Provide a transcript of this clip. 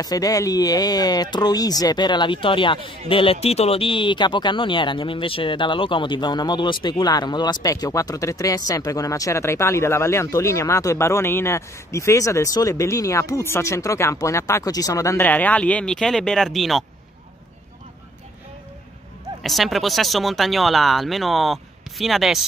Fedeli e Troise per la vittoria del titolo di capocannoniere. Andiamo invece dalla Lokomotiv, un modulo speculare, un modulo a specchio, 4-3-3 sempre con Macera tra i pali, della Valle, Antolini, Amato e Barone in difesa, Del Sole, Bellini, Apuzzo a centrocampo, in attacco ci sono D'Andrea Reali e Michele Berardino. È sempre possesso Montagnola, almeno fino adesso.